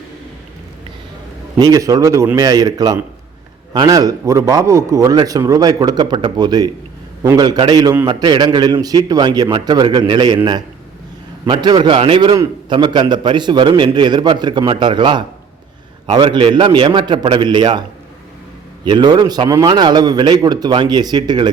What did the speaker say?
நீங்கள் சொல்வது உண்மையாக இருக்கலாம். ஆனால் ஒரு பாபுவுக்கு 1,00,000 ரூபாய் கொடுக்கப்பட்ட போது உங்கள் கடையிலும் மற்ற இடங்களிலும் சீட்டு வாங்கிய மற்றவர்கள் நிலை என்ன? மற்றவர்கள் அனைவரும் தமக்கு அந்த பரிசு வரும் என்று எதிர்பார்த்திருக்க மாட்டார்களா? அவர்கள் எல்லாம் ஏமாற்றப்படவில்லையா? எல்லோரும் சமமான அளவு விலை கொடுத்து வாங்கிய சீட்டுகளுக்கு.